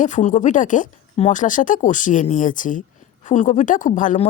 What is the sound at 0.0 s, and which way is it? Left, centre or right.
Speech, left.